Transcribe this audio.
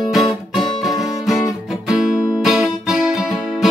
(no speech)